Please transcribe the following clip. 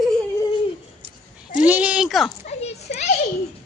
Hihihin ko.